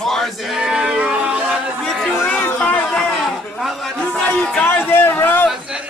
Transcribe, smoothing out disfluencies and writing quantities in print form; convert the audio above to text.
Tarzan. Bitch, you is Tarzan. You know you Tarzan, bro.